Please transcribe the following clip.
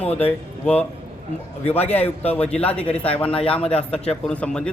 महोदय व विभागीय आयुक्त व जिल्हाधिकारी साहेबांना यामध्ये हस्तक्षेप करून संबंधित.